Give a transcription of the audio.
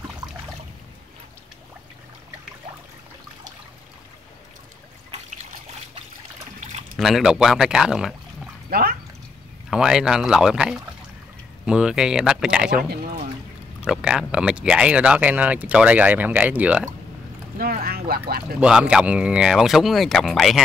Nay nước đục quá không thấy cá luôn mà. Đó. Không có ấy, nó lội không thấy. Mưa cái đất nó chảy xuống. Đục cá rồi mày gãy rồi đó cái nó cho đây rồi mày không gãy đến giữa. Nó ăn quạt quạt. Bữa hổm trồng bông súng trồng bậy ha.